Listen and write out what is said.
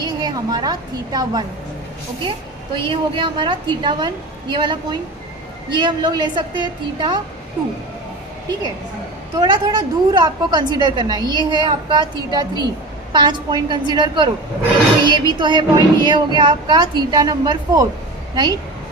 ये है हमारा थीटा 1। ओके, तो ये हो गया हमारा थीटा 1, ये वाला पॉइंट। ये हम लोग ले सकते हैं थीटा 2। ठीक है, थोड़ा थोड़ा दूर आपको कंसिडर करना है। ये है आपका थीटा 3, 5 पॉइंट कंसिडर करो तो ये भी तो है पॉइंट, ये हो गया आपका theta number 4, right.